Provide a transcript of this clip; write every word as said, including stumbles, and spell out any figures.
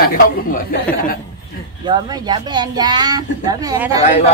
Khóc luôn rồi. Rồi mới vợ mấy em ra, vợ mấy em ra.